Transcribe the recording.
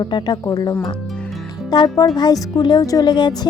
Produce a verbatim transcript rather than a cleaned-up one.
পরোটাটা করলো মা। তারপর ভাই স্কুলেও চলে গেছে।